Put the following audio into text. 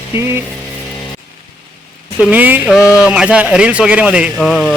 की तुम्ही माझ्या रील्स वगैरेमध्ये.